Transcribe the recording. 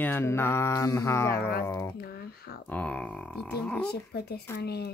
Non-holo. Non-holo. You think we should put this on in?